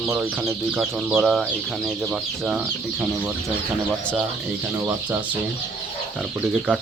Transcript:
ওইখানে 2 কার্টন ভরা, এখানে যে বাচ্চা, এখানে বাচ্চা, এখানে বাচ্চা, এইখানেও বাচ্চা আছে। তারপরে যে।